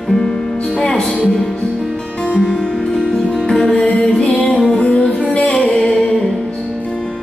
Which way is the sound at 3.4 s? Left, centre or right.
Left.